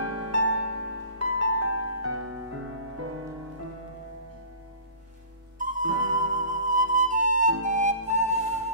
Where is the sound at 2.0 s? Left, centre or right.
Right.